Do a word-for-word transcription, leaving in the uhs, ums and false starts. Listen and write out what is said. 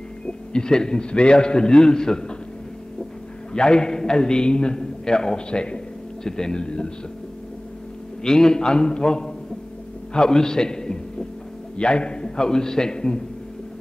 I selv den sværeste lidelse. Jeg alene er årsag til denne lidelse. Ingen andre har udsendt den. Jeg har udsendt den.